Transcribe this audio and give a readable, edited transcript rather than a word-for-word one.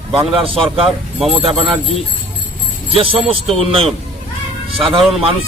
বাংলার সরকার মমতা ব্যানার্জি যে সমস্ত উন্নয়ন সাধারণ মানুষ।